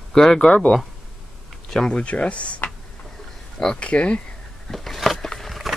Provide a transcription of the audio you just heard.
Greta Garbo. Jumbo dress. Okay.